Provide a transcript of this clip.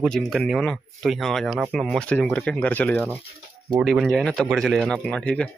को जिम करनी हो ना तो यहाँ आ जाना अपना, मस्त जिम करके घर चले जाना, बॉडी बन जाए ना तब घर चले जाना अपना, ठीक है।